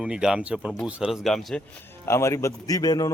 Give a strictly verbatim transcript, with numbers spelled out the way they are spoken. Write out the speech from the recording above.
ગામ છે, પણ બહુ સરસ ગામ છે. આ મારી બધી બહેનોનો.